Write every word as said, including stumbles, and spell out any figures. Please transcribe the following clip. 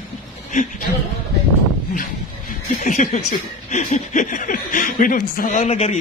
Winunsa kang nagari.